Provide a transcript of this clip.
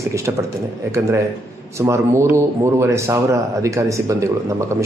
ಇಷ್ಟಪಡ್ತೇನೆ. ಯಾಕಂದರೆ ಸುಮಾರು 3-3.5 ಸಾವಿರ ಅಧಿಕಾರಿ ಸಿಬ್ಬಂದಿಗಳು ನಮ್ಮ.